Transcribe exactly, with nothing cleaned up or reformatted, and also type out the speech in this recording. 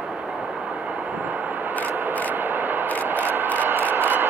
(no speech)